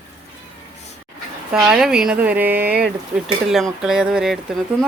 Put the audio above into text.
താഴെ വീണത് വരെ ഇട്ടിട്ടില്ല മക്കളെ, അത് വരെ എടുത്തിട്ട്. തിന്നോ.